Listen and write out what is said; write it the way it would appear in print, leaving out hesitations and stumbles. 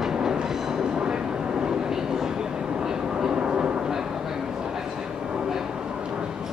はい、わかりました。はい、はい、はい。